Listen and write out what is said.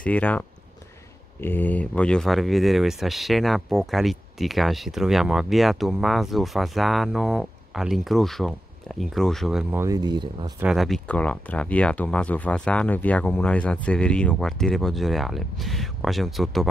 Sera e voglio farvi vedere questa scena apocalittica. Ci troviamo a via Tommaso Fasano all'incrocio, incrocio per modo di dire, una strada piccola tra via Tommaso Fasano e via Comunale San Severino, quartiere Poggioreale. Qua c'è un